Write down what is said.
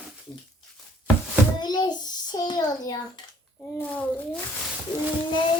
Böyle şey oluyor. Ne oluyor? Ne?